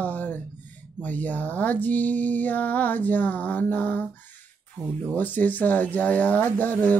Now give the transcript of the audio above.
मैया जी आ जाना, फूलों से सजाया दरबार।